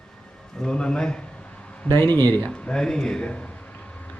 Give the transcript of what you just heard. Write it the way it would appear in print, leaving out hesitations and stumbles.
അതുപോലെ തന്നെ dining area. Dining area.